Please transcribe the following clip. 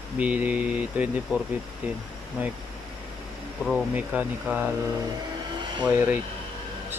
B2415 micromechanical wire rate.